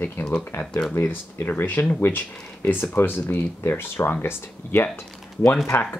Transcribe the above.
Taking a look at their latest iteration, which is supposedly their strongest yet. One pack.